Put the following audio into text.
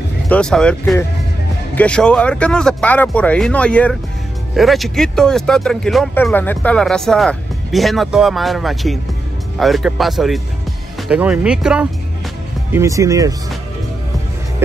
Entonces, a ver qué show, a ver qué nos depara por ahí, ¿no? Ayer era chiquito y estaba tranquilón, pero la neta, la raza bien a toda madre, machín. A ver qué pasa ahorita. Tengo mi micro y mis in-ears.